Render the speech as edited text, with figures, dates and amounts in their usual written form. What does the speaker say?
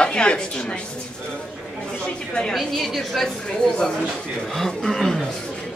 Ответственность. Пишите порядок. Умение держать слово.